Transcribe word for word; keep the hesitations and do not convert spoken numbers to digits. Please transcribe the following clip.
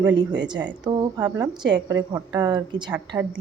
বালি হয়ে যায়। তো ভাবলাম যে একবারে ঘরটা আর কি ঝাড় ঠাড়।